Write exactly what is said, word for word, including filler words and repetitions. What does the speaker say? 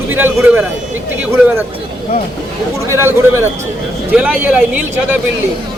বিড়াল ঘুরে বেড়ায়, টিকটিকি ঘুরে বেড়াচ্ছে, কুকুর বিড়াল ঘুরে বেড়াচ্ছে জেলায় জেলায়, নীল সাদা বিল্ডিং।